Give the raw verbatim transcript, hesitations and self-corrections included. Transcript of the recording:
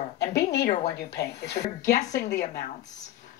And be neater when you paint. It's you're guessing the amounts.